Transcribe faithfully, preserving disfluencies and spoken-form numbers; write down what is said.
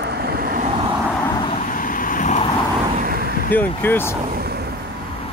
Healing Coos.